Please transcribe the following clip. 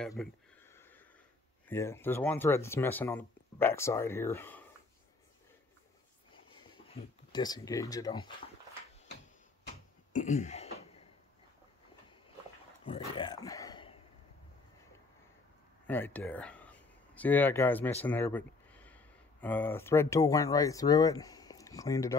But yeah, there's one thread that's missing on the back side here. Disengage it all. Where you at? Right there. See that guy's missing there, but thread tool went right through it, cleaned it